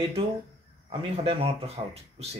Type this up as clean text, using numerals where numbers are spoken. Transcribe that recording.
এইটো আমি সদায় মনত ৰখা উচিত।